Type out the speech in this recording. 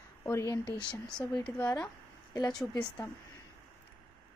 Orientation. So వీటి ద్వారా ఇలా చూపిస్తాం.